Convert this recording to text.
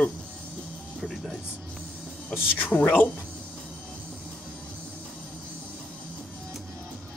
Pretty nice. A Skrelp?